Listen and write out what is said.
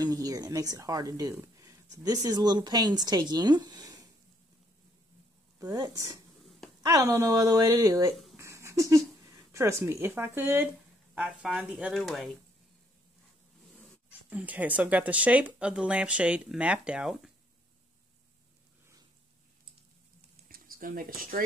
In here, and it makes it hard to do. So this is a little painstaking, but I don't know no other way to do it. Trust me, if I could, I'd find the other way. Okay, so I've got the shape of the lampshade mapped out. Just gonna make a straight